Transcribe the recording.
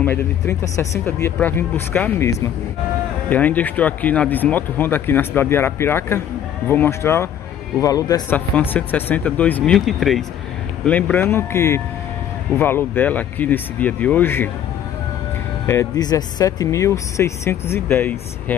Média de 30 a 60 dias para vir buscar a mesma. E ainda estou aqui na Desmoto Honda, aqui na cidade de Arapiraca. Vou mostrar o valor dessa Fan 160 2003. Lembrando que o valor dela aqui nesse dia de hoje é R$ 17.610.